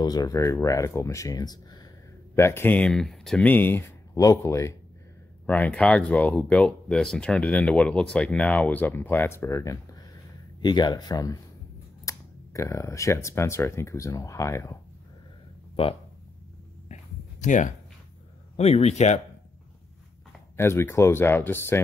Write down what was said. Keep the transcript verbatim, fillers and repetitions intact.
Those are very radical machines. That came to me locally. Ryan Cogswell, who built this and turned it into what it looks like now, was up in Plattsburgh, and he got it from uh, Shad Spencer, I think, who's in Ohio. But yeah, let me recap as we close out, just saying.